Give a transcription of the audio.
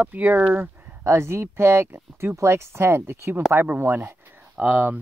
Up your Zpacks duplex tent, the Cuben fiber one.